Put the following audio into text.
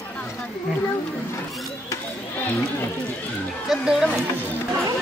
ᱫᱟᱹᱲ ᱢᱮ᱾